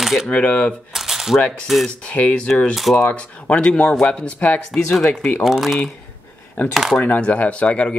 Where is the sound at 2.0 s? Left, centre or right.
Left.